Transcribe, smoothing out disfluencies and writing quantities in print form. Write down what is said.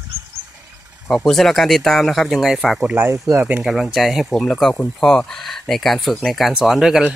ขอบคุณสำหรับการติดตามนะครับยังไงฝากกดไลค์เพื่อเป็นกำลังใจให้ผมแล้วก็คุณพ่อในการฝึกในการสอนด้วยกัน